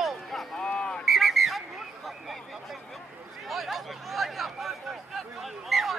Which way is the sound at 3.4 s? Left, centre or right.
Centre.